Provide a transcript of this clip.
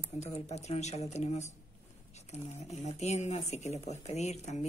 Te cuento que el patrón ya lo tenemos, ya está en la tienda, así que lo puedes pedir también.